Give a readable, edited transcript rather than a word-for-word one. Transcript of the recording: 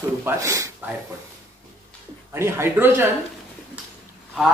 स्वरूपात बाहेर पडतो. आणि हायड्रोजन हा.